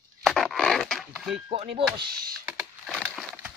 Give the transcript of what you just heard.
Tiga ikok nih, bos.